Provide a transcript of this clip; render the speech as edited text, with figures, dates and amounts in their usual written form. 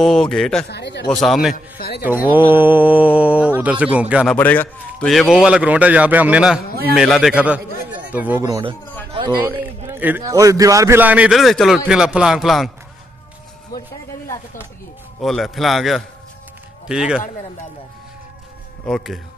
वो गेट है वो सामने, तो वो उधर से घूम के आना पड़ेगा। तो ये वो वाला ग्राउंड है जहाँ पे हमने ना मेला देखा था, तो वो ग्राउंड है। तो ओ दीवार फैलांग नहीं इधर से, चलो फलांग फलांग ओ ले फलांग गया, ठीक है ओके।